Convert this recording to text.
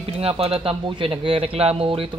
Nga pala tambucho, nagrereklamo rito.